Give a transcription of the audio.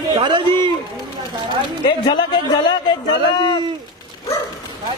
सारा जी, एक झलक, एक झलक, एक झलक।